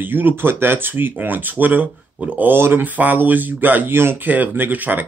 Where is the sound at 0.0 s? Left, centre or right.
Right.